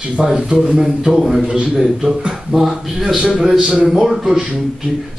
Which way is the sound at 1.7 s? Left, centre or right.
Centre.